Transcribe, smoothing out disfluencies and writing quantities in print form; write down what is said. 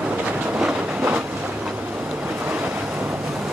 (no speech)